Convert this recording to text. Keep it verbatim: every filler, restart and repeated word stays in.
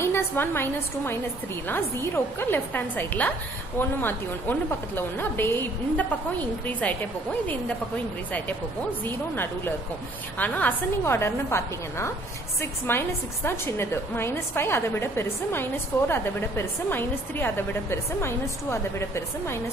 Minus one minus two minus த்ரீலாம் ஜீரோக்கு left hand சைடில் ஒன்று மாற்றி ஒன்று, ஒன்று பக்கத்தில் ஒன்று, அப்படியே இந்த பக்கம் இன்க்ரீஸ் ஆகிட்டே போகும். இது இந்த பக்கம் இன்க்ரீஸ் ஆகிட்டே போகும். ஜீரோ நடுவில் இருக்கும். ஆனால் அசெண்டிங் ஆர்டர்னு பார்த்தீங்கன்னா six minus six தான் சின்னது, மைனஸ் ஃபைவ் அதை விட பெருசு, மைனஸ் ஃபோர் அதை விட பெருசு, மைனஸ் த்ரீ அதை விட பெருசு, மைனஸ் டூ அதை விட பெருசு, மைனஸ்.